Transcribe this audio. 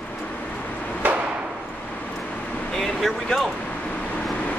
And here we go.